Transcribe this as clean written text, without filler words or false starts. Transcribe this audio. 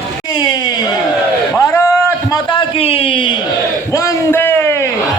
भारत माता की वंदे.